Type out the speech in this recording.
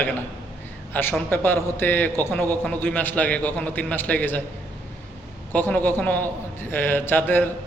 লাগে না। আর সন পেপার হতে কখনো কখনো 2 মাস লাগে, কখনো 3 মাস লেগে যায়, কখনো কখনো যাদের।